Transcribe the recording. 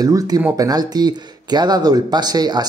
El último penalti que ha dado el pase a